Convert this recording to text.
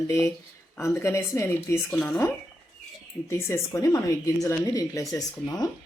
అందుకనేసి నేను ఇది తీసుకున్నాను. ఇది తీసేసుకొని మనం ఈ గింజలన్నీ దీంట్లో వేసేసుకుందాం.